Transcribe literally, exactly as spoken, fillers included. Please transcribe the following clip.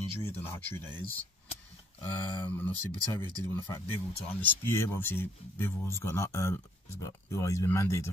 Injury. I don't know how true that is. Um, and obviously Beterbiev did want to fight Bivol to undisputed, but obviously Bivol's got not, um, he's got well, he's been mandated to